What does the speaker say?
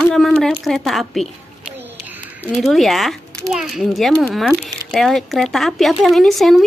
Enggak mam rel kereta api? Ini dulu ya. Ya. Ninja mau mam rel kereta api. Apa yang ini sandwich?